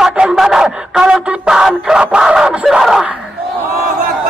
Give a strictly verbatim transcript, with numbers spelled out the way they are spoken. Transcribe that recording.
Bagaimana kalau jutaan kelaparan, saudara?